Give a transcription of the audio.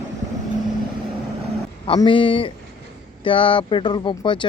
आम्ही त्या पेट्रोल पंपाच्या.